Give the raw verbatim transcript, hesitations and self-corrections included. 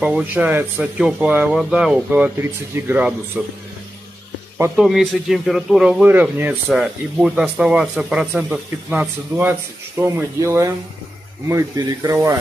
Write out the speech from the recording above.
Получается теплая вода около тридцати градусов. Потом, если температура выровняется и будет оставаться процентов пятнадцать-двадцать, что мы делаем? Мы перекрываем.